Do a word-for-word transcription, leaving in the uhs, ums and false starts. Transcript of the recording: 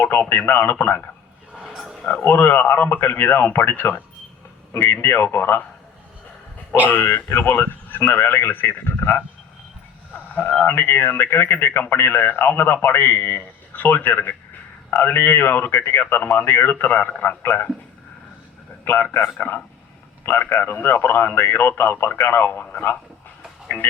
போட்டோம் அப்படின்னு தான் அனுப்புனாங்க. ஒரு ஆரம்ப கல்வி தான் அவன் படித்தவன். இங்கே இந்தியாவுக்கு வரான். ஒரு இது போல் சின்ன வேலைகளை செய்துட்டு இருக்கிறான். அன்னைக்கு அந்த கிழக்கிந்திய கம்பெனியில் அவங்க தான் படை சோல்ஜருங்க. அதுலேயே இவன் ஒரு கெட்டிக்காரத்தனமாக வந்து எழுத்தராக இருக்கிறான், கிளா கிளார்க்காக இருக்கிறான். கிளார்க்காக இருந்து அப்புறம் அந்த இருபத்தி நாலு பர்கானா வாங்குறான். இந்தியா.